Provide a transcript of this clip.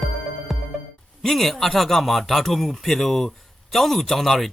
မြင့်ငယ်အထကမှာဓာတ်ထိုးမှုဖြစ်လို့ကျောင်းသူကျောင်းသားတွေ။